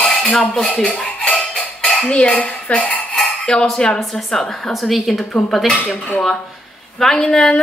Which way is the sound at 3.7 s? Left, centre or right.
Left.